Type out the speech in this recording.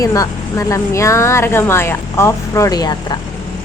നല്ല മ്യാരകമായ off road യാത്ര.